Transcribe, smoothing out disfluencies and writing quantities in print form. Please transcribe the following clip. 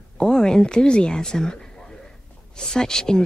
or enthusiasm. Such